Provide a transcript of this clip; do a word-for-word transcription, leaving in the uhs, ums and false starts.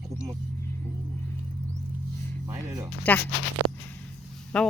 คุ้มมา ไม้เลยเหรอ จ้ะ เรา